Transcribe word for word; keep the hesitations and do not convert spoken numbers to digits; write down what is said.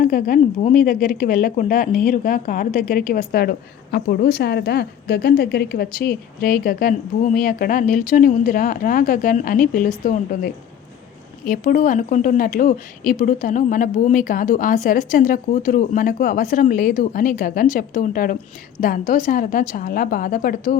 గగన్ భూమి దగ్గరికి వెళ్లకుండా నేరుగా కారు దగ్గరికి వస్తాడు. అప్పుడు శారద గగన్ దగ్గరికి వచ్చి, రే గగన్, భూమి అక్కడ నిల్చొని ఉందిరా, రా గగన్ అని పిలుస్తూ ఉంటుంది. ఎప్పుడూ అనుకుంటున్నట్లు ఇప్పుడు తను మన భూమి కాదు, ఆ శరత్చంద్ర కూతురు, మనకు అవసరం లేదు అని గగన్ చెప్తూ ఉంటాడు. దాంతో శారద చాలా బాధపడుతూ.